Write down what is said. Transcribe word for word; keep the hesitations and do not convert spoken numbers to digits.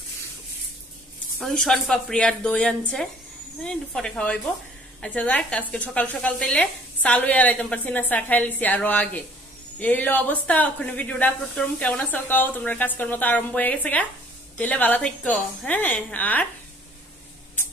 ওই শনপাপড়ি আর দই আনছে, পরে খাওয়াইবো। আচ্ছা যাক, আজকে সকাল সকাল তাইলে চালুই আর আইতাম পারছি না, চা খাই লিছি আরো আগে। এই হলো অবস্থা। ওখানে ভিডিওটা আপলোড করুম। কেমন আছো কাও? তোমরা কাজকর্ম তো আরম্ভ হয়ে গেছে গা, তাহলে ভালো থাকো। হ্যাঁ, আর।